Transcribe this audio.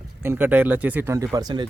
వెనక టైర్లు వచ్చేసి 20%.